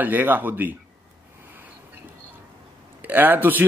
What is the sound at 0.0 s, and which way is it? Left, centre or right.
Speech, right.